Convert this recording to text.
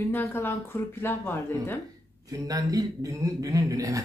Dünden kalan kuru pilav var dedim. Dünden değil, dünün dün.